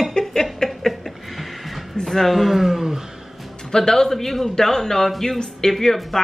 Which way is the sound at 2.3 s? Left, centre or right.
Centre.